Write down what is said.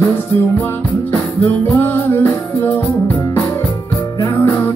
Just to watch the water flow down on.